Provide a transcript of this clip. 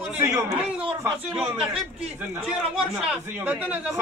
مونږ ورپسې منتخب کړي، چېرې ورشه د ده نه.